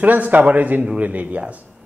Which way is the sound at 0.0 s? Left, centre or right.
Right.